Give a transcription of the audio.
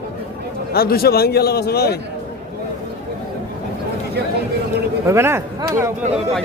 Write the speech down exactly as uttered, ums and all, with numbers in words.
আর দুশো ভাঙ্গি গেলাম আছে ভাই। হবে না?